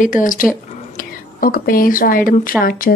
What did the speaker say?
Thursday ఒక page రాయడం start.